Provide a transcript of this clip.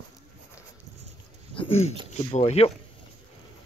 Good boy, heel.